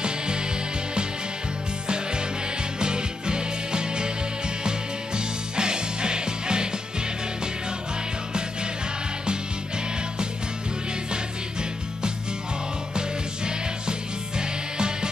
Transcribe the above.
(no speech)